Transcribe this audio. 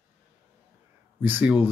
We see all the